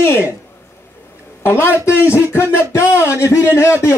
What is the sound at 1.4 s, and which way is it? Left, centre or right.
A woman's voice, left.